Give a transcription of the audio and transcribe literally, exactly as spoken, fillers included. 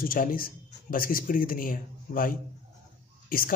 सौ चालीस, बस की स्पीड कितनी है वाई। इसका।